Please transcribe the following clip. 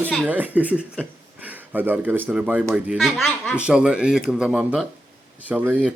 Ya. Hadi arkadaşlara bay bay diyelim. Hayır, hayır, hayır. İnşallah en yakın zamanda. İnşallah en yakın.